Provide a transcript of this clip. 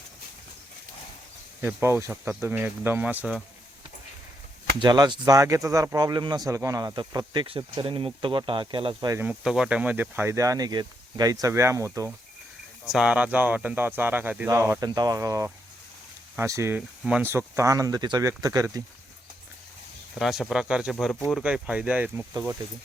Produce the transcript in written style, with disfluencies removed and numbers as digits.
हे पाहू शकता तुम्ही, एकदम असं ज्याला जागेचा जर प्रॉब्लेम नसेल कोणाला, तर प्रत्येक शेतकऱ्यांनी मुक्त गोठा हा केलाच पाहिजे. मुक्त गोठ्यामध्ये फायदे अनेक आहेत. गाईचा व्यायाम होतो, चारा जावा वाटन तवा चारा खाती, जावा वाटन तवा अशी मनसोक्त आनंद तिचा व्यक्त करते. तर अशा प्रकारचे भरपूर काही फायदे आहेत मुक्त गोठ्याचे.